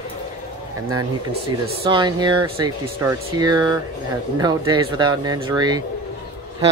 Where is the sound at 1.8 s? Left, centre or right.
Centre.